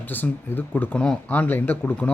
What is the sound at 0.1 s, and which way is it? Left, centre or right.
Speech, left.